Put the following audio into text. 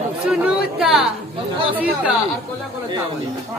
ସୁନୁତା। ସୀତା, ଆର୍ କଲେ କଲେ।